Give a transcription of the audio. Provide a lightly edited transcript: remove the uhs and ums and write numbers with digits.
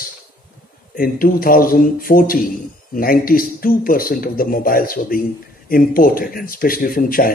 In 2014, 92% of the mobiles were being imported, and especially from China.